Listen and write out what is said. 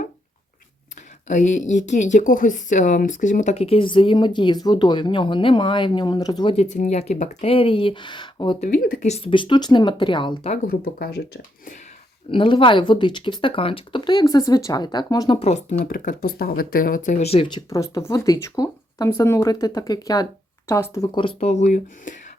Якогось, скажімо так, якоїсь взаємодії з водою в нього немає, в ньому не розводяться ніякі бактерії. От, він такий собі штучний матеріал, так, грубо кажучи. Наливаю водички в стаканчик, тобто, як зазвичай, так, можна просто, наприклад, поставити оцей живчик просто в водичку, там занурити, так як я часто використовую.